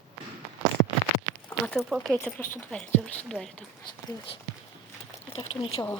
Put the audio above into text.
А це окей, це просто двері там закрилися. А так то нічого.